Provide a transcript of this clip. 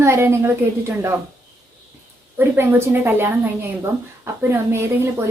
വരെ നിങ്ങൾ കേട്ടിട്ടുണ്ടോ, ഒരു പെങ്കൊച്ചിന്റെ കല്യാണം കഴിഞ്ഞ് കഴിയുമ്പം അപ്പനും അമ്മയും ഏതെങ്കിലും പോലീസ്